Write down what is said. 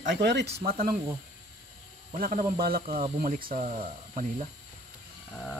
Ay Kuya Rich, matanong ko, wala ka na bang balak bumalik sa Manila?